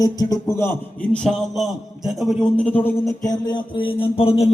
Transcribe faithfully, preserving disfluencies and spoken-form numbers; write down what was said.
ഏറ്റെടുക്കുക. ഇൻഷാ അല്ലാഹ് ജനുവരി ഒന്നിന് തുടങ്ങുന്ന കേരള യാത്രയെ ഞാൻ പറഞ്ഞല്ലോ.